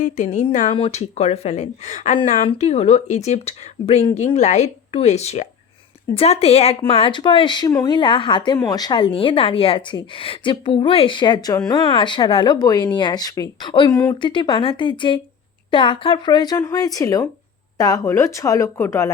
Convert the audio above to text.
তিনি নামও ঠিক করে ফেলেন, আর নামটি হলো Egypt bringing light to Asia, যাতে এক মাঝবয়সী মহিলা হাতে মশাল নিয়ে দাঁড়িয়ে আছে, যে পুরো এশিয়ার জন্য আশার আলো বয়ে নিয়ে আসবে। ওই মূর্তিটি বানাতে যে টাকার প্রয়োজন হয়েছিল তা হলো $6 লক্ষ।